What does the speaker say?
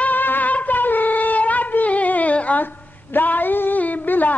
لي ربيع داعي بلا.